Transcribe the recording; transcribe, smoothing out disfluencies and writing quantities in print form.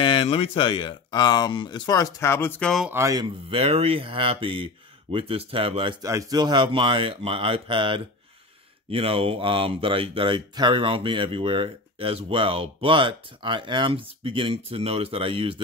And let me tell you, as far as tablets go, I am very happy with this tablet. I still have my iPad, you know, that I carry around with me everywhere as well. But I am beginning to notice that I use